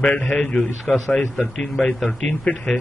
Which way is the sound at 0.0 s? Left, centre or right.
Centre.